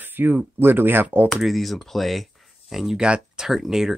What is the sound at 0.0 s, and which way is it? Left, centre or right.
Speech, right.